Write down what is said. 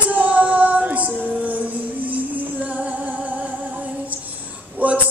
Dawn's early light what